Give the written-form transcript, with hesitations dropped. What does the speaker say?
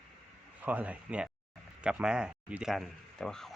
เพราะอะไรเนี่ย กลับมาอยู่ด้วยกัน แต่ว่า